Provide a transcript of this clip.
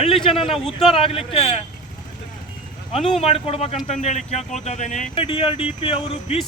ಹಳ್ಳಿ ಜನನ ಉದ್ಧಾರ ಆಗಲಿಕ್ಕೆ ಅನುವು ಮಾಡಿಕೊಡ್ಬೇಕಂತಂದೇಳಿ ಕೇಳ್ಕೊಳ್ತಾ ಇದ್ದೇನೆ. DRDP ಅವರು.